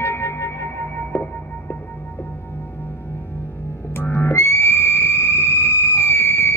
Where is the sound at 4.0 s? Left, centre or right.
Left.